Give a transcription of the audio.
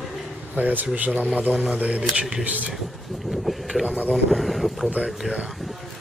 Ragazzi, questa è la Madonna dei ciclisti, che la Madonna protegga.